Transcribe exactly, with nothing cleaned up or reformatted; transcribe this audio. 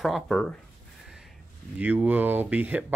Proper, you will be hit by.